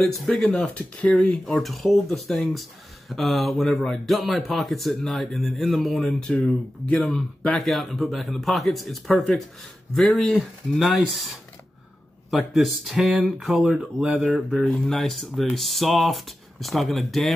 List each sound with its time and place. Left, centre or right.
0.0 s speech: centre
0.7 s speech: left
1.4 s speech: centre
6.3 s speech: left
7.0 s speech: centre
14.7 s speech: centre